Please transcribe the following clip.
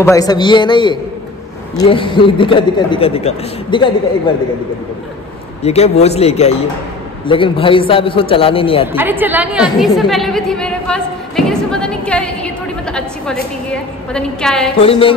भाई साहब ये है ना, ये दिखा दिखा दिखा दिखा दिखा दिखा एक बार दिखा दिखा दिखा। ये क्या वॉच लेके आई है, लेकिन भाई साहब इसको चलाने नहीं आती। अरे चलानी आती, इससे पहले भी थी मेरे पास, लेकिन इसमें पता नहीं क्या है, ये थोड़ी मतलब अच्छी क्वालिटी की है, पता नहीं क्या है, थोड़ी।